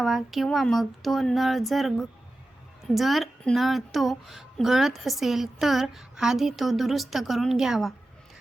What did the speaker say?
किंवा मग तो नळ जर नळ तो गळत असेल तर आधी तो दुरुस्त करून घ्यावा.